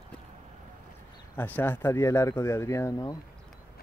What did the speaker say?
Allá estaría el arco de Adriano.